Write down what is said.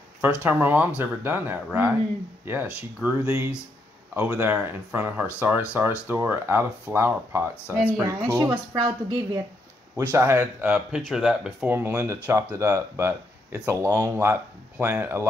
First time her mom's ever done that, right? Mm-hmm. Yeah, she grew these over there in front of her sari-sari store out of flower pots. So that's pretty cool. And she was proud to give it. Wish I had a picture of that before Melinda chopped it up, but it's a long light plant. A